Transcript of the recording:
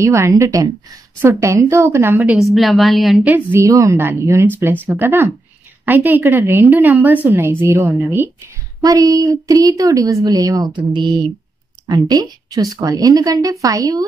And 10. So 10తో ఒక number divisible అవ్వాలి అంటే 0 ఉండాలి యూనిట్స్ ప్లేస్లో కదా. అయితే ఇక్కడ రెండు నెంబర్స్ ఉన్నాయి 0 ఉన్నవి. మరి 3తో డివిజిబుల్ ఏమవుతుంది అంటే చూసుకోవాలి. ఎందుకంటే 5